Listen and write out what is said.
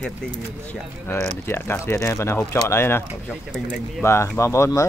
ធាតុទីជា ហើយត្រជាក់អាកាសធាតុទេប៉ុន្តែហូបចុកអត់អីណា ហូបចុកពេញលេញ បាទបងប្អូនមើល។